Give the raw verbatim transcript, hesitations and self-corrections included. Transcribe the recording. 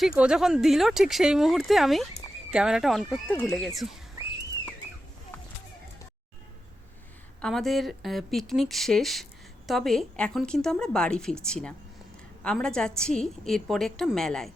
ঠিক ও যখন দিল ঠিক সেই মুহূর্তে আমি ক্যামেরাটা অন করতে ভুলে গেছি। আমাদের পিকনিক শেষ, তবে এখন কিন্তু আমরা বাড়ি ফিরছি না, আমরা যাচ্ছি এরপরে একটা মেলায়।